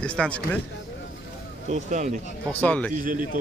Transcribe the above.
Esdan chiqmay. 90lik. 90lik. 759.